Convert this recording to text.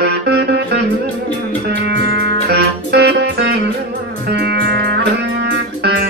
(no speech)